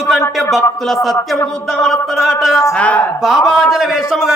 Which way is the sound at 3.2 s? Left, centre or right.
Centre.